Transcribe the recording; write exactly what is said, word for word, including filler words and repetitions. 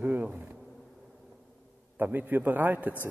Hören, damit wir bereitet sind.